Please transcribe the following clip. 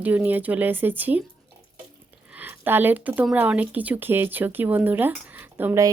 Video নিয়ে চলে এসেছি। তালের তো তোমরা অনেক কিছু খেয়েছো কি বন্ধুরা? তোমরা?